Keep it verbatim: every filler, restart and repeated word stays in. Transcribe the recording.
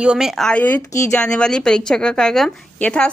में आयोजित की जाने वाली परीक्षा का कार्यक्रम यथा।